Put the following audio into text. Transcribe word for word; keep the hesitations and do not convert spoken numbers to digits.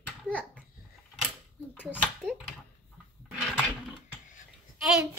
Look. We twist it. And